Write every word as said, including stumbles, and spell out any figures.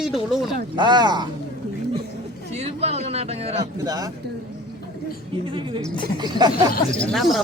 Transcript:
உழுவணும். ஆ. இருக்குதா? என்ன?